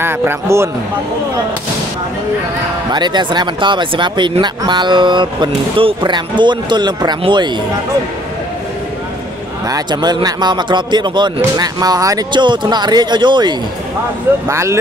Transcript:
9បាទនេះទស្សនាបន្តបាទសេវាពីណាក់បាល់ពិន្ទុ9ទល់នឹង6បាទចាំមើលណាក់មកមកគ្រាប់ទៀតបងប្អូនណាក់មកហើយនេះចូលថ្នាក់រាជអូយបាទ។